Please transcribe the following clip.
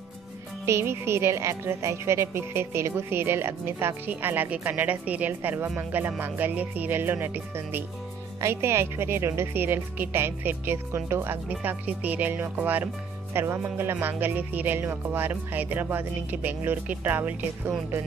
TV serial actress Aishwarya Pissay Telugu serial Agnisakshi అలాగే Kannada serial Sarvamangala మాంగళ్య సీరియల్లో నటిస్తుంది. అయితే ఐశ్వర్య రెండు సీరియల్స్కి టైం సెట్ చేసుకుంటూ అగ్నిసాక్షి సీరియల్ను ఒక వారం, సర్వమంగళ మాంగళ్య సీరియల్ను ఒక వారం హైదరాబాద్ నుంచి బెంగళూరుకి ట్రావెల్ చేస్తూ ఉంటుంది.